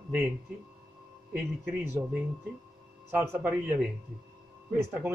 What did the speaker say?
20, elicriso 20, salsapariglia 20. Questa, come